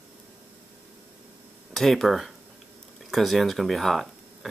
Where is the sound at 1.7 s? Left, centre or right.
Centre.